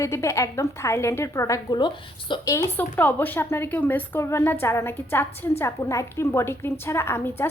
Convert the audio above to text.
দিবে একদম থাইল্যান্ডের প্রোডাক্টগুলো। সো এই সোপটা অবশ্যই আপনারা কেউ মিস করবেন না, যারা নাকি চাচ্ছেন যে আপু night cream body cream ছাড়া আমি জাস্ট